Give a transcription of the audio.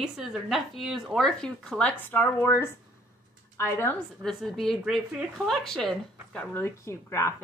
Nieces or nephews, or if you collect Star Wars items, this would be great for your collection. It's got really cute graphics.